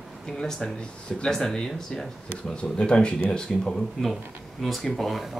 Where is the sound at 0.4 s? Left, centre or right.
Centre.